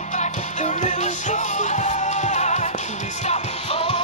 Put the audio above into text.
Back the river so high. Stop.